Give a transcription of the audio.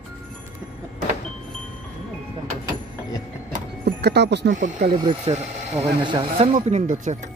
Pagkatapos ng pag-calibrate, sir, okay na siya. Saan mo pinindot, sir?